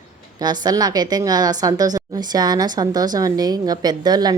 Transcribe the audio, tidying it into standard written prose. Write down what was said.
అస్సలు నాకైతే ఇంకా సంతోషం, చాలా సంతోషం అండి. ఇంకా పెద్దోళ్ళు.